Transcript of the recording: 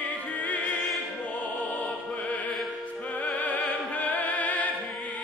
Quoque.